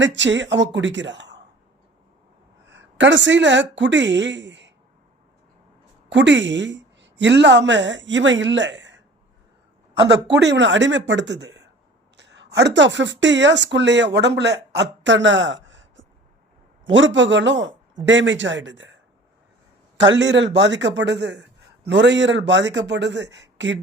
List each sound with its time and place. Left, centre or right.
0.0 s a man's voice: right
2.6 s a woman's voice: right
6.1 s a woman's voice: right
10.3 s a man's voice: right
20.1 s a man's voice: right